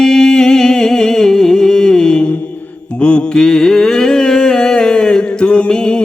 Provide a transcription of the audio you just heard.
বুকে তুমি।